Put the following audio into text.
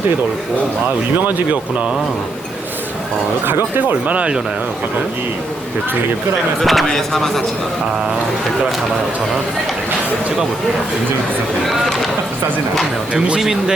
되게 넓고, 아, 유명한 집이었구나. 가격대가 얼마나 하려나요, 여기는? 가격이 대충 이게 100g에 44,000원. 아, 100g 44,000원. 네, 찍어볼게요. 굉장히 비싸네요. 싸진 않네요. 등심인데.